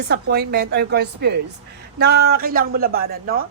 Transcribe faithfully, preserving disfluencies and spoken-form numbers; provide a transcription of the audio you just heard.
Disappointment, or of course fears na kailangan mo labanan, no?